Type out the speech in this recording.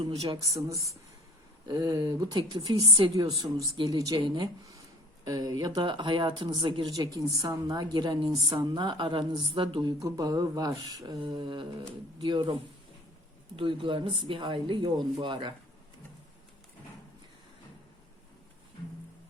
Sunacaksınız. Bu teklifi hissediyorsunuz geleceğini. Ya da hayatınıza girecek insanla, giren insanla aranızda duygu bağı var diyorum. Duygularınız bir hayli yoğun bu ara.